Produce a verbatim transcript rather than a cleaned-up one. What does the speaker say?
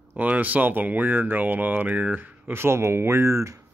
Well, there's something weird going on here. There's something weird.